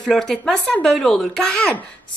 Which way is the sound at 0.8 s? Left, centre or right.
Centre.